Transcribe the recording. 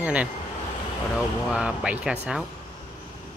Anh em, bộ 7K6.